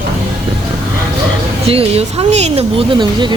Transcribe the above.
지금 이 상에 있는 모든 음식을.